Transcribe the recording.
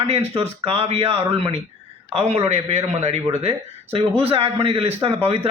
Pandian stores Kavya Arulmani அவங்களுடைய பேரும் வந்து அடிபடுது. ஸோ இப்போ புதுசாக ஆட் பண்ணிருக்க லிஸ்ட் அந்த பவித்ரா.